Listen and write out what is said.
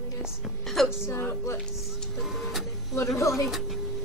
I guess. So let's put them in there. Literally.